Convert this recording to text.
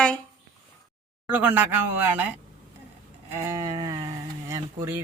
കൊണ്ടാക്കാൻ പോവാണ്. ഞാൻ കുറി.